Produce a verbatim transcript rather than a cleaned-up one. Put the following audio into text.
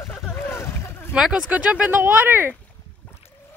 Marcos, go jump in the water.